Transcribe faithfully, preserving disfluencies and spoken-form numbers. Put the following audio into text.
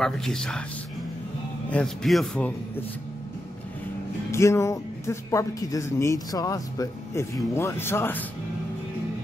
Barbecue sauce. And it's beautiful. It's, you know, this barbecue doesn't need sauce, but if you want sauce,